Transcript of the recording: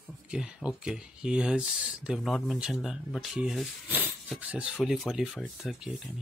Okay, he has, they have not mentioned that, but he has successfully qualified the gate and